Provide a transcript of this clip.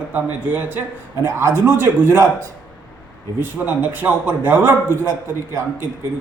કરતા મેં જોયા છે. અને આજનું જે ગુજરાત છે એ વિશ્વના નકશા ઉપર ડેવલપ ગુજરાત તરીકે અંકિત કર્યું.